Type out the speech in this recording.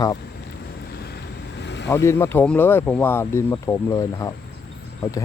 ครับ เอาดินมาถมเลย ผมว่าดินมาถมเลยนะครับ เขาจะ